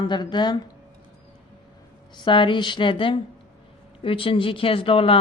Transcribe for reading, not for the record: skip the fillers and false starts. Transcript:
Dolandırdım. Sarı işledim. Üçüncü kez dolan.